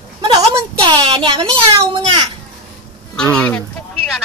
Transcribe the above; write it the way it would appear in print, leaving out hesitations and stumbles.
มันบอกว่ามึงแก่เนี่ย มันไม่เอามึงอ่ะ อืม พวกพี่กัน